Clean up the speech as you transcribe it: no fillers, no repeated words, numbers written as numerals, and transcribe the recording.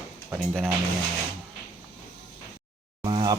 Paninda namin yan. Mga.